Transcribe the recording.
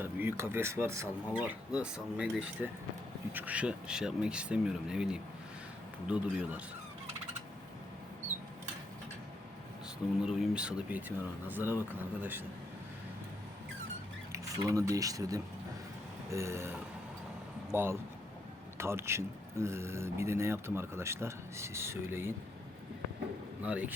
Büyük kafes var, salma var. Da salmayı da işte üç kuşa şey yapmak istemiyorum, ne bileyim. Burada duruyorlar. Aslında bunlara bugün bir salıp eğitim var. Nazara bakın arkadaşlar. Sularını değiştirdim. Bal, tarçın, bir de ne yaptım arkadaşlar? Siz söyleyin. Nar ekşisi.